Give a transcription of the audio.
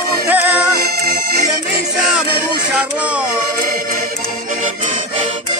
E a mim chamo-me Charlot.